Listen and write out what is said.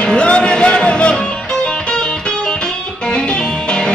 Love you, love you, love.